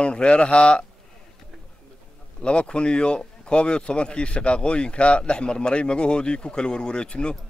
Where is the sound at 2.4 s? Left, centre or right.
Left.